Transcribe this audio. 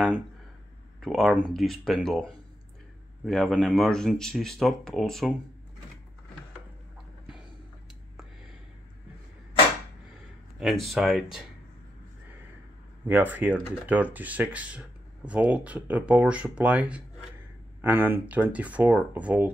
And to arm the spindle. We have an emergency stop also. Inside we have here the 36 volt power supply and a 24 volt.